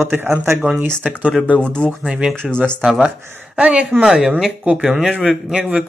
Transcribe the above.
Antagonistę, który był w dwóch największych zestawach. A niech mają, niech kupią, niech.